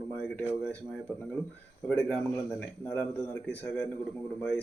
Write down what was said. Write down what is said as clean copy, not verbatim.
കുടുംബകുടുംബമായി കിട്ടിയ അവകാശമായ പട്ടണങ്ങളും അവയുടെ ഗ്രാമങ്ങളും തന്നെ. നാലാമത്തെ നറുക്ക് യിസ്സാഖാരിന് കുടുംബം കുടുംബമായി.